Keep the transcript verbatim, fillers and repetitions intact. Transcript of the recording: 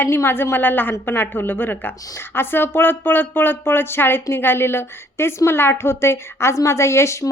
त्यांनी माझं मला लहानपण आठवलं बरं का. असं पळत पळत पळत पळत शाळेत निघालेलं तेच मला आठवतंय. आज माझा यश.